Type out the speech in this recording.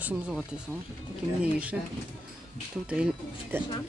8 zł są, takie mniejsze. Tutaj te.